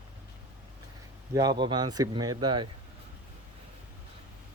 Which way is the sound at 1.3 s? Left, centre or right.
Centre.